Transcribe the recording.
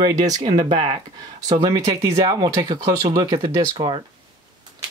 disc in the back. So let me take these out and we'll take a closer look at the disc art.